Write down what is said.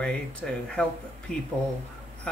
Way to help people.